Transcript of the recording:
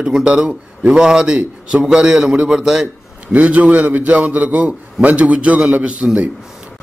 పెట్టుకుంటారు. వివాహాది శుభకార్యాలు ముడిపడతాయి. నిరుద్యోగులైన విద్యావంతులకు మంచి ఉద్యోగం లభిస్తుంది.